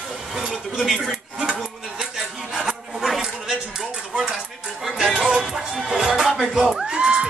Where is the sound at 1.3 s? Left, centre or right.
Centre.